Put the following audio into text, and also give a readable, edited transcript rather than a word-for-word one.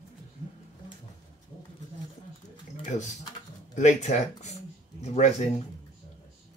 Because latex, the resin,